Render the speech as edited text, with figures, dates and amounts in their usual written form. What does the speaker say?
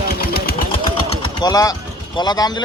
কলা কলা দাম দিলে।